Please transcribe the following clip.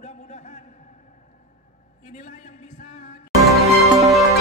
Mudah-mudahan inilah yang bisa.